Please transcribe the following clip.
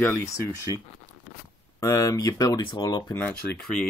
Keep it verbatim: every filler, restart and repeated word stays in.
Jelly Sushi. Um, you build it all up and actually create.